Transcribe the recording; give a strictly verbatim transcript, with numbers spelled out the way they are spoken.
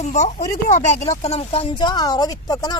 ഒരു ഗ്രോ ബാഗിലൊക്കെ നമുക്ക് അഞ്ചോ ആറോ വിത്തൊക്കെ.